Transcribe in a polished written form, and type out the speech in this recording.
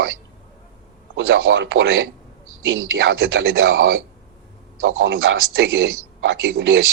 পূজা হওয়ার পরে তিনটি হাতে তালি দেওয়া হয়। তখন গাছ থেকে পাখিগুলি এসে।